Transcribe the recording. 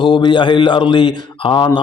B അഹ്ലിൽ അർളി, ആ.